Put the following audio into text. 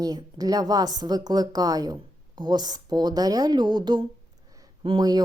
Для вас викликаю господаря люду. Ми